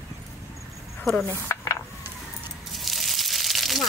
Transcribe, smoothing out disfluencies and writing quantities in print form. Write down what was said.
ফোড়নে।